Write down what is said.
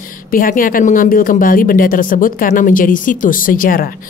Pihaknya akan mengambil kembali benda tersebut karena menjadi situs sejarah.